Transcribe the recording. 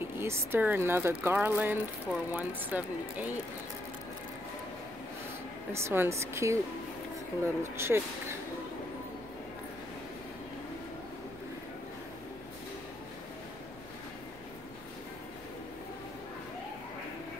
Easter, another garland for $178. This one's cute, a little chick.